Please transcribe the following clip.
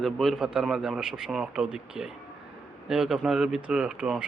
বইর পাতার মাঝে আমরা সবসময় একটাও দেখি আই। যাই হোক, আপনার ভিতরে একটু অংশ।